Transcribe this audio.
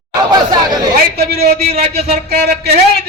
ರೈತ ವಿರೋಧಿ ರಾಜ್ಯ ಸರ್ಕಾರಕ್ಕೆ ಹೇಳಿ.